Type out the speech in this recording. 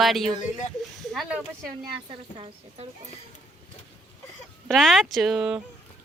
વાડિયું. હાલો, પછી ન્યા સરસ આવશે તડકો. પ્રાચુ.